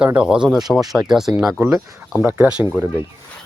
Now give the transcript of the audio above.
কারণ এটা হজমের সমস্যা হয়, ক্র্যাশিং না করলে আমরা ক্র্যাশিং করে দেই।